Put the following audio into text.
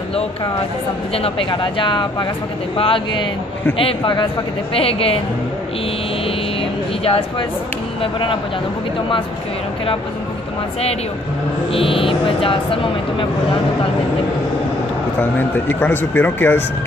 Loca, te están yendo a pegar allá, pagas para que te paguen, pagas para que te peguen. Y ya después me fueron apoyando un poquito más porque vieron que era pues un poquito más serio y pues ya hasta el momento me apoyan totalmente. Totalmente. ¿Y cuando supieron que